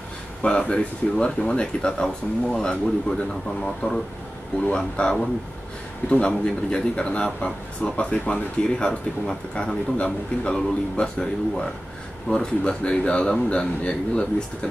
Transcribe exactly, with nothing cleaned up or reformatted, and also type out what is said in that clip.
Balap dari sisi luar. Cuman ya kita tahu semua lah, gue juga udah nonton motor puluhan tahun, itu nggak mungkin terjadi. Karena apa? Selepas tikungan ke kiri harus tikungan ke kanan, itu nggak mungkin kalau lu libas dari luar, lu harus libas dari dalam. Dan ya ini lebih.